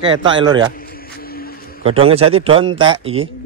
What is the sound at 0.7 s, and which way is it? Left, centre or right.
Music, left.